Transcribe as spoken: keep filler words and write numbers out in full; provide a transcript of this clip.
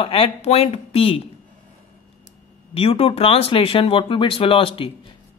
At point P, due to translation, what will be its velocity?